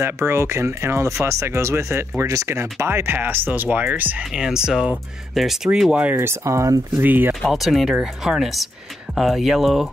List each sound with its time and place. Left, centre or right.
0.0 s speech: right
4.2 s speech: centre
6.1 s speech: right
7.0 s speech: right
7.4 s speech: centre